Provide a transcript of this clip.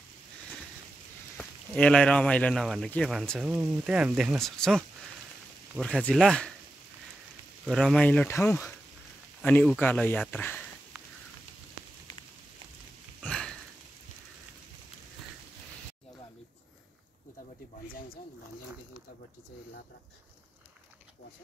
यसलाई रमाइलो नभनेर के भन्छ हौ, त्यहाँ हामी देख्न सक्छौँ गोर्खा जिल्लाको रमाइलो ठाउँ अनि उकालो यात्रा। अब हामी उतापट्टि भन्ज्याङ छ, भन्ज्याङदेखि उतापट्टि चाहिँ लाप्राक पर्छ।